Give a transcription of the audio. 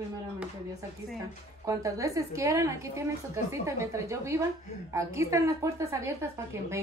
Primeramente Dios, aquí está. Cuantas veces quieran, aquí tienen su casita mientras yo viva. Aquí están las puertas abiertas para quien venga.